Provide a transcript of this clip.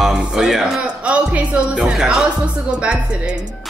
Oh yeah. Okay, so listen, I was supposed to go back today.